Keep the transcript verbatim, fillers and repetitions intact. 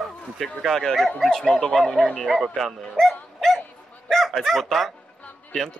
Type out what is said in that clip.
Integrarea Republicii Moldova în Uniunea Europeană. Ați vota pentru?